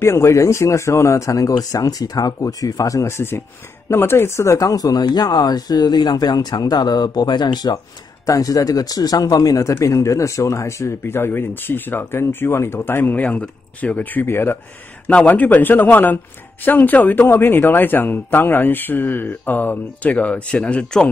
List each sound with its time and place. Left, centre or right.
0.0 s speech: left
4.6 s speech: left
8.3 s speech: left
14.2 s speech: left
15.0 s speech: centre